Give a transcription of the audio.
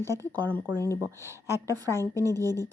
তেলটাকে গরম করে নিব। একটা ফ্রাইং প্যানে দিয়ে দিচ্ছি।